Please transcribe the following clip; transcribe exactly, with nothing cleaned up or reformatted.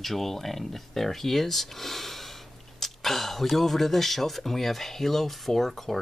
And there he is. We go over to this shelf and we have Halo four Core.